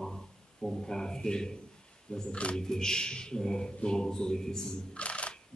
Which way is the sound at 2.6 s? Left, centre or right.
Centre.